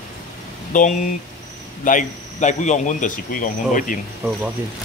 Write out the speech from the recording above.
拢来几公分就是几公分，无一定。好，无要紧。